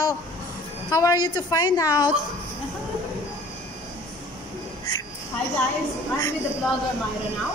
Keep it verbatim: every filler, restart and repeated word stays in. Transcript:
How are you to find out? Hi guys, I'm with the blogger Myra now.